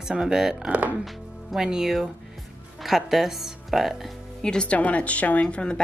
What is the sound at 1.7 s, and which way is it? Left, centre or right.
A woman's voice, centre.